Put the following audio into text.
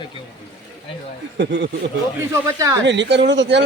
1950. નીકળવું તો.